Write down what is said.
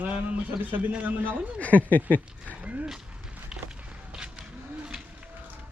Wala naman magsabi-sabi na naman ako niyan.